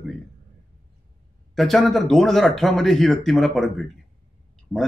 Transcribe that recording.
नाही. त्याच्यानंतर 2018मध्ये ही व्यक्ती मला परत भेटली. मला.